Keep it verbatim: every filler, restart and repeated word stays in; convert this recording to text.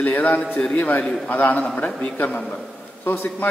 ഇതിൽ ഏതാണ് ചെറിയ വാല്യൂ അതാണ് നമ്മുടെ weaker member. So sigma.